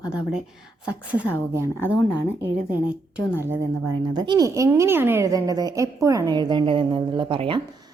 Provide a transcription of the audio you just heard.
അതവിടെ സക്സസ് ആവുകയാണ്. അതുകൊണ്ടാണ് എഴുതുകയാണ് ഏറ്റവും നല്ലതെന്ന് പറയുന്നത്. ഇനി എങ്ങനെയാണ് എഴുതേണ്ടത്, എപ്പോഴാണ് എഴുതേണ്ടത് എന്നുള്ളത് പറയാം.